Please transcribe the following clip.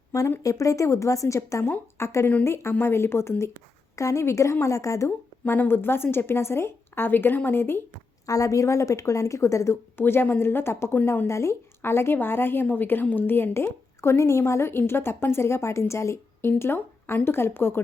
మనం ఎప్పుడైతే ఉద్వాసం చెప్తామో అక్కడి నుండి అమ్మ వెళ్ళిపోతుంది. కానీ విగ్రహం అలా కాదు. మనం ఉద్వాసం చెప్పినా సరే ఆ విగ్రహం అనేది అలా బీరువాలో పెట్టుకోవడానికి కుదరదు. పూజా మందిరంలో తప్పకుండా ఉండాలి. అలాగే వారాహి అమ్మ విగ్రహం ఉంది అంటే కొన్ని నియమాలు ఇంట్లో తప్పనిసరిగా పాటించాలి. ఇంట్లో అంటు కలుపుకోకూడదు.